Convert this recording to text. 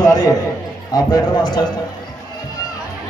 आ रही है operator master.